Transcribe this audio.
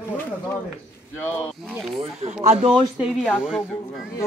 A dođite i vi ako.